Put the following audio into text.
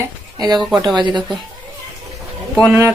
এই দেখো কটা বাজে, দেখো 8:45।